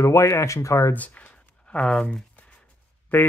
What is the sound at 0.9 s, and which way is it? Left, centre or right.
Speech, left.